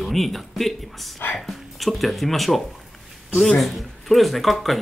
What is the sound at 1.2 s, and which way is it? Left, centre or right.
Music, left.